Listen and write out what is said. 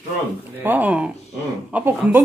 Strong. 어. 아빠 금방.